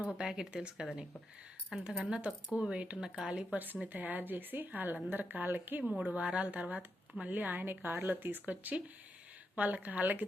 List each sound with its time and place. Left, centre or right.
0.1 s speech: centre
3.5 s speech: right